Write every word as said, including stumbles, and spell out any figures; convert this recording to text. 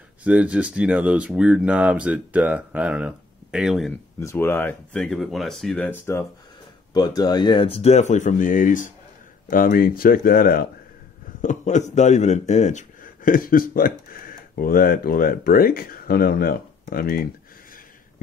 So they're just, you know, those weird knobs that, uh, I don't know, alien is what I think of it when I see that stuff. But, uh, yeah, it's definitely from the eighties. I mean, check that out. It's not even an inch. It's just like, will that, will that break? I don't know. I mean,